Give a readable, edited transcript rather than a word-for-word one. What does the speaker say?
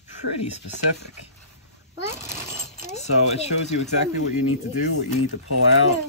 Pretty specific. What? So it shows you exactly what you need to do, what you need to pull out.